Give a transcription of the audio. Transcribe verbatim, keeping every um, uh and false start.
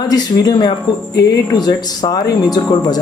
आज इस वीडियो में आपको ए टू जेड सारे मेजर कॉर्ड बजाने।